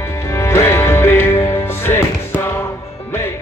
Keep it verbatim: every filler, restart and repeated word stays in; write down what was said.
Drink a beer, sing a song, make.